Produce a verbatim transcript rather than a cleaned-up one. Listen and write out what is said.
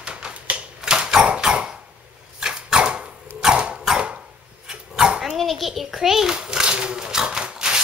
I'm gonna get your crate.